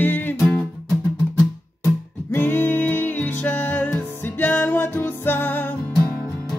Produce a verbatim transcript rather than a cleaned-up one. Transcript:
Michel, c'est bien loin tout ça.